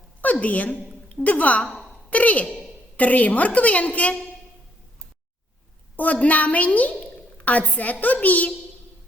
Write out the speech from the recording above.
Один, два, три. Три морквинки. Одна мені, а це тобі.